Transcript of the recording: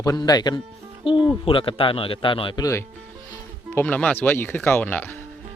เพิ่นได้กันอู้ผู้ละกระตาหน่อยกระตาหน่อยไปเลย ผมละมาสวยอีกคือเก่านั่นล่ะ